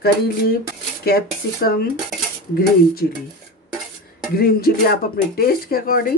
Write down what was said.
Curry leaf, capsicum, green chilli. Green chilli आप अपने test के अकॉर्डिंग।